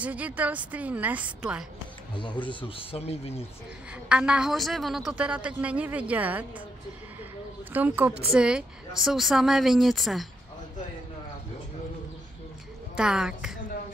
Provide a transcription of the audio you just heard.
Ředitelství Nestlé. A nahoře jsou samý vinice. A nahoře, ono to teda teď není vidět, v tom kopci jsou samé vinice. Tak.